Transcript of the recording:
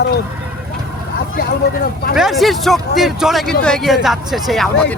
পেশির শক্তির জোরে কিন্তু এগিয়ে যাচ্ছে সেই আলমদিনা।